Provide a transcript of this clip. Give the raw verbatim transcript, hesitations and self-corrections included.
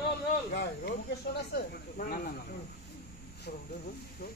না না না।